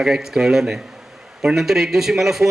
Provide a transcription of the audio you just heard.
काही कळलं नाही. पण नंतर एक दिवशी मला फोन.